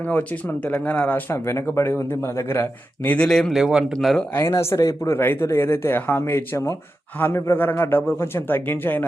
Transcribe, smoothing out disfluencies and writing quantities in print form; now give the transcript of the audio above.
వచ్చేసి మన తెలంగాణ రాష్ట్రం వెనుకబడి ఉంది, మన దగ్గర నిధులు ఏం లేవు అంటున్నారు. అయినా సరే ఇప్పుడు రైతులు ఏదైతే హామీ ఇచ్చామో హామీ ప్రకారంగా డబ్బులు కొంచెం తగ్గించి అయినా.